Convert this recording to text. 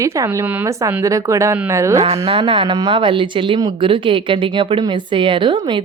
Family members అందరూ కూడా ఉన్నారు. నాన్న, నానమ్మ, వల్లి చెల్లి ముగ్గురు కేక్ కటింగ్ అప్పుడు మిస్ అయ్యారు.